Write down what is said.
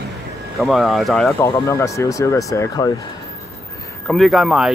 咁啊，就係一個咁樣嘅小小嘅社區。咁呢間賣。